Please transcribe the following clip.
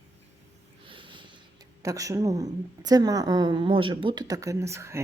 Так що, ну, це може бути таке на схемі.